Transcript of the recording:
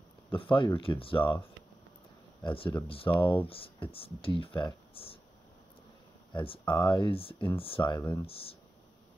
The fire gives off, as it absolves its defects, as eyes in silence.